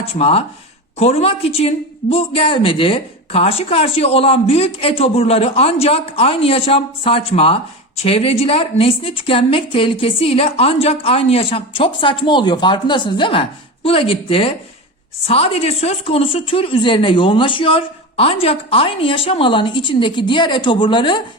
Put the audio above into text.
Saçma. Korumak için bu gelmedi. Karşı karşıya olan büyük etoburları ancak aynı yaşam saçma. Çevreciler nesli tükenmek tehlikesiyle ancak aynı yaşam. Çok saçma oluyor, farkındasınız değil mi? Bu da gitti. Sadece söz konusu tür üzerine yoğunlaşıyor. Ancak aynı yaşam alanı içindeki diğer etoburları